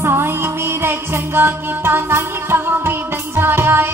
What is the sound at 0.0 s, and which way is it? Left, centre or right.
Music, right.